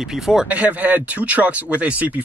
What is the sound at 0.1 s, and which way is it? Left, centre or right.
Speech, centre.